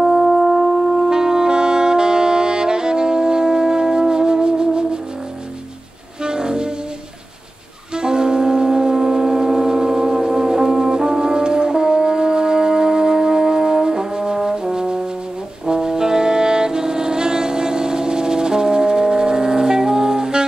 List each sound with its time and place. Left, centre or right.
0.0 s music: centre
1.1 s saxophone: right
6.2 s train: right
7.9 s music: right
13.8 s brass instrument: right
15.6 s saxophone: right